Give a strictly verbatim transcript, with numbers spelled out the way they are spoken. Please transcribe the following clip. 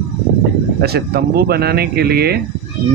ऐसे तंबू बनाने के लिए।